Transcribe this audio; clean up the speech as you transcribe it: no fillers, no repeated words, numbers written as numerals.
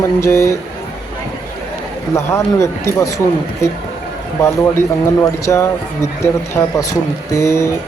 म्हणजे लहान व्यक्तीपासून एक बालवाडी अंगणवाडीच्या विद्यार्थ्यापासून ते.